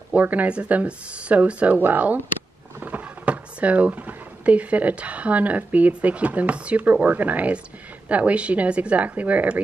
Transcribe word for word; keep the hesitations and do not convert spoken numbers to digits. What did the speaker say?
Organizes them so, so well. So they fit a ton of beads. They keep them super organized. That way she knows exactly where every